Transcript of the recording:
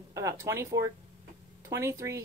About 24, 23.